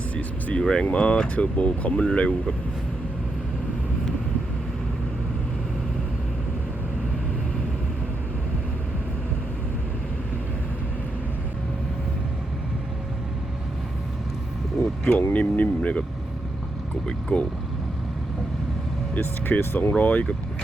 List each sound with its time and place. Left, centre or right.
0.2 s vehicle: left
0.6 s speech: centre
15.3 s speech: left
17.1 s speech: centre
19.2 s speech: left